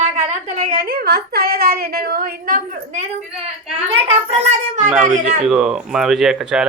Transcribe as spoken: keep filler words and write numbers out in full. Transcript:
నాకు అనంతలే కానీ మస్తు అనేదాన్ని నేను. ఇన్నప్పుడు నేను వినేటప్పుడల్లా అదే మాట మా విజయ్, ఇగో మా విజయక్క చాలా.